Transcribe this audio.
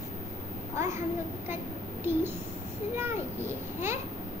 और हम लोग का तीसरा ये है।